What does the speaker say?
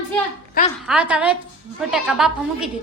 છે કાં? હા, હવે બટાકા બાફા મૂકી દીધા.